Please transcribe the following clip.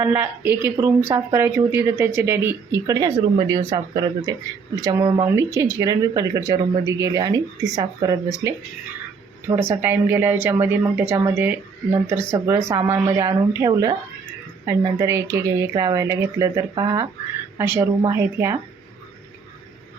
एक एक रूम साफ करायची होती, तर त्याचे डॅडी इकडच्याच रूममध्ये येऊन साफ करत होते. त्याच्यामुळं मग मी चेंज केलं आणि मी पलीकडच्या रूममध्ये गेले आणि ती साफ करत बसले. थोडासा टाईम गेला याच्यामध्ये. मग त्याच्यामध्ये नंतर सगळं सामानमध्ये आणून ठेवलं आणि नंतर एक एक एक एक लावायला घेतलं. तर पहा, अशा रूम आहेत ह्या.